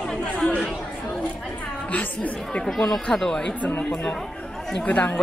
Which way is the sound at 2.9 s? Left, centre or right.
Centre.